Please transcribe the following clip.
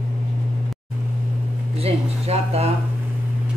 Gente, já tá.